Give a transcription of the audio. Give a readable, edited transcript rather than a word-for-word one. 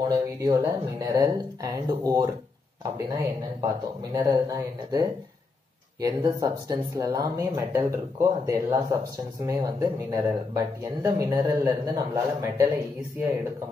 போன வீடியோவில் mineral and ஓர் அப்படின்னா என்னன்னு பார்த்தோம். மினரல்னா என்னது? எந்த சப்ஸ்டன்ஸ்ல எல்லாமே மெட்டல் இருக்கோ அது எல்லா சப்ஸ்டன்ஸுமே வந்து மினரல். பட் எந்த மினரல்ல இருந்து நம்மளால மெட்டலை ஈஸியாக எடுக்க